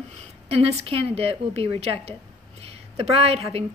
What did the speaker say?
and this candidate will be rejected. The bride, having